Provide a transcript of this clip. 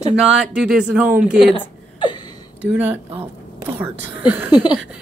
Do not do this at home, kids. Do not. Oh, fart.